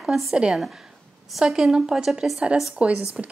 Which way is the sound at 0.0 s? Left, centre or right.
Centre.